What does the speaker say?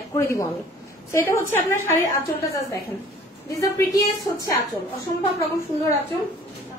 করে দিব আমি। তো এটা হচ্ছে আপনার শাড়ির আঁচলটা, জাস্ট দেখেন, this the prettiest হচ্ছে আঁচল, অসম্ভব রকম সুন্দর আঁচল।